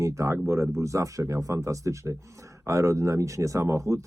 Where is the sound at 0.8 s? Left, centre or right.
Right.